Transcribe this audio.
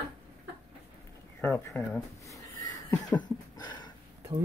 Shut up, Shannon.